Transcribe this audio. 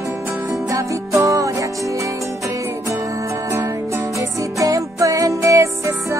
Da vitória te entregar. Esse tempo é necessário.